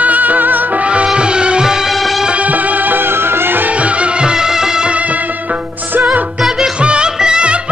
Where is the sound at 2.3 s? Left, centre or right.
Right.